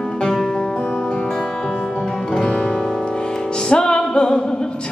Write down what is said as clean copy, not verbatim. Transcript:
Summer.